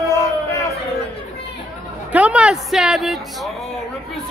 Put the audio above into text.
Come on, Savage. Oh, rip his